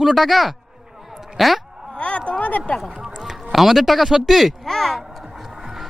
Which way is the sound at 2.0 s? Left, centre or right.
Left.